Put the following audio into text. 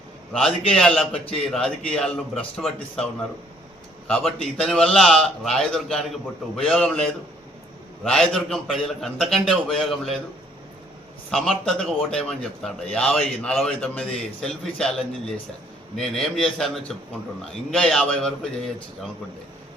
రాజకీయాల్లోకి వచ్చి రాజకీయాలను భ్రష్టు పట్టిస్తూ ఉన్నారు. కాబట్టి ఇతని వల్ల రాయదుర్గానికి బొట్టు ఉపయోగం లేదు, రాయదుర్గం ప్రజలకు అంతకంటే ఉపయోగం లేదు. సమర్థతకు ఓటేయమని చెప్తాడ. 50, 49 సెల్ఫీ ఛాలెంజ్లు చేశాను. నేనేం చేశానో చెప్పుకుంటున్నా. ఇంకా 50 వరకు చేయొచ్చు అనుకుంటే.